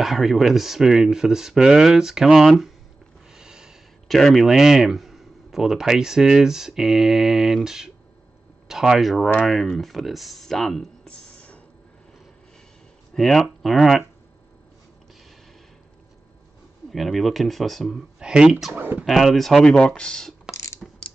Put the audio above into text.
Ari Weatherspoon for the Spurs. Come on. Jeremy Lamb for the Pacers. And Ty Jerome for the Suns. Yep, all right. We're going to be looking for some heat out of this hobby box.